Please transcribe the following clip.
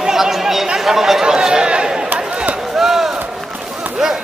한준님 8번 매트로 와주세요.